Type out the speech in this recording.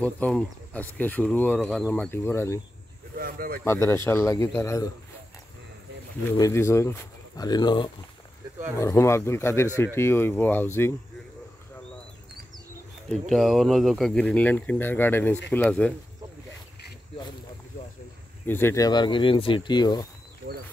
প্রথম আজকে শুরু অর ওখানো মাটি ভরানি, মাদ্রাসার লাগি তারা জমি দিছইন। আর ইনো মরহুম আব্দুল কাদের সিটি অইবো হাউজিং। এটা অনো দোকা Greenland kindergarten school আছে। এই সাইডে এভারগ্রিন সিটিও।